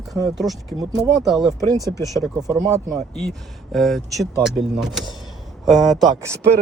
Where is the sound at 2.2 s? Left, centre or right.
Centre.